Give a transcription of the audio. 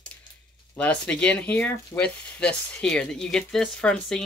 Let us begin here with this here. That you get this from C.